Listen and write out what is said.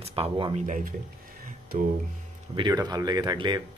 পাবো আমি লাইফে। তো ভিডিওটা ভালো লেগে থাকলে।